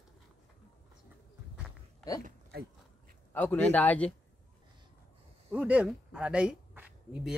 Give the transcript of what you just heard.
Eh? Ai. Au kunaenda aje? Huyu dem anadai ni bei.